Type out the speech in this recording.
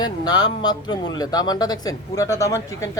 নাম মাত্র মূল্যে। দামানটা দেখছেন, পুরাটা দামান চিকেন।